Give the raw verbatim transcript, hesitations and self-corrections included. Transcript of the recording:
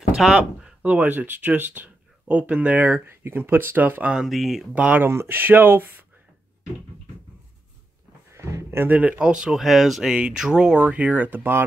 The top. Otherwise, it's just open there. You can put stuff on the bottom shelf. And then it also has a drawer here at the bottom.